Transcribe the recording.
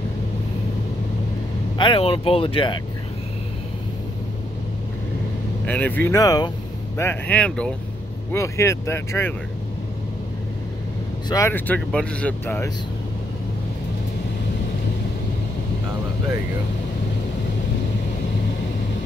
I didn't want to pull the jack. And if you know, that handle will hit that trailer. So I just took a bunch of zip ties. I don't know, there you go.